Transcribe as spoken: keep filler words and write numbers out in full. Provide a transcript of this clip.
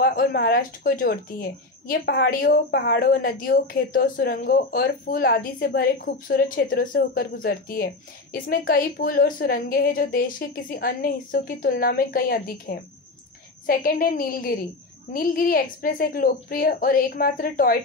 और महाराष्ट्र को जोड़ती है। ये पहाड़ियों, पहाड़ों, नदियों, खेतों, सुरंगों और फूल आदि से भरे खूबसूरत क्षेत्रों से होकर गुजरती है। इसमें कई पुल और सुरंगें हैं जो देश के किसी अन्य हिस्सों की तुलना में कहीं अधिक हैं। सेकंड है नीलगिरी। नीलगिरी एक्सप्रेस एक लोकप्रिय और एकमात्र टॉय।